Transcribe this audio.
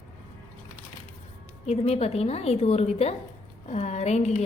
இதுவுமே பார்த்திங்கன்னா இது ஒரு வித ரெயின் லில்லி.